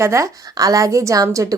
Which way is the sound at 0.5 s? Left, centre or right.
Right.